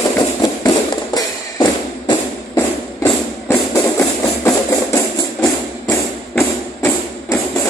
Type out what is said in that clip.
(no speech)